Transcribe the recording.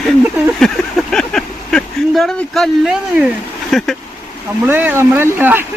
എന്താണ് കല്ലേത്? നമ്മളല്ല.